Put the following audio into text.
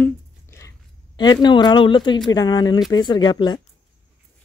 ஏற்கனவே ஒரு ஆளை உள்ளே தூக்கிட்டு போயிட்டாங்க நான் நின்று பேசுகிற கேப்பில்.